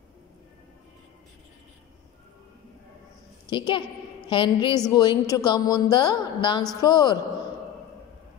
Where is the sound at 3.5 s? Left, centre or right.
Centre.